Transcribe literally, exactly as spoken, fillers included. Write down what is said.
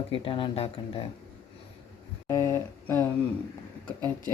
നോക്കിയിട്ടാണ് ഉണ്ടാക്കേണ്ടത്.